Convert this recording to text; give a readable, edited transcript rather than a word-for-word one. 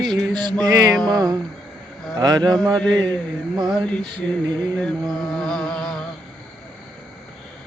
নে মা, আর আমারে মারিস নে মা।